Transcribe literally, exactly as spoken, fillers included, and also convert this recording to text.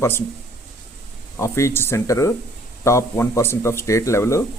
Percent of each centre, top one percent of state level.